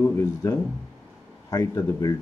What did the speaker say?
Is the height of the building.